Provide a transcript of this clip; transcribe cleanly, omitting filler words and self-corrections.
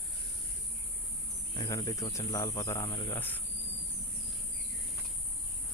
এখানে দেখতে পাচ্ছেন লাল পাতার আমের গাছ।